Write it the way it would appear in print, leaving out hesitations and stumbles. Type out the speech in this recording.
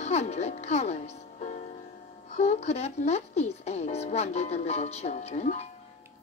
100 colors. Who could have left these eggs, wondered the little children.